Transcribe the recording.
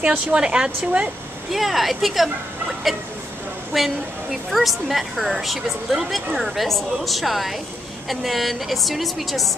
Else you want to add to it? Yeah, I think when we first met her, she was a little bit nervous, a little shy, and then as soon as we just